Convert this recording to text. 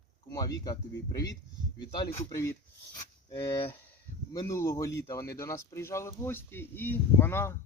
Кума Віка, тобі привіт, Віталіку привіт. Минулого літа вони до нас приїжджали в гості, і вона